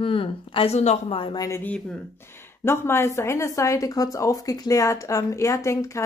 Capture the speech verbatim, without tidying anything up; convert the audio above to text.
Hm, also nochmal, meine Lieben, nochmal seine Seite kurz aufgeklärt. Ähm, er denkt gerade